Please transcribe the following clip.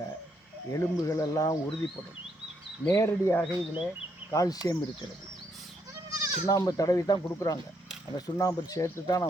எலும்புகளெல்லாம் உறுதிப்படும். நேரடியாக இதில் கால்சியம் இருக்கிறது. சுண்ணாம்பு தடவி தான் கொடுக்குறாங்க. அந்த சுண்ணாம்பு சேர்த்து தான்.